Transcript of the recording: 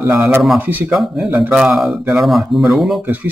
La alarma física, la entrada de alarma número 1, que es física.